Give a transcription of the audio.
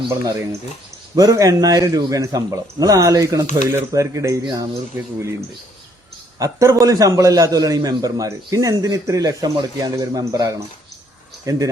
ശമ്പളം എന്നറിയാം നിങ്ങൾക്ക്? വെറും 8000 രൂപയാണ് ശമ്പളം. നിങ്ങൾ ആലോചിക്കണം, തൊഴിലുറപ്പുകാർക്ക് ഡെയിലി 400 രൂപ കൂലിയുണ്ട്. അത്ര പോലും ശമ്പളം ഇല്ലാത്തപോലെയാണ് ഈ മെമ്പർമാർ. പിന്നെ എന്തിന് ഇത്രയും ലക്ഷം മുടക്കിയാണ്ട് ഇവർ മെമ്പറാകണം? എന്തിനാ?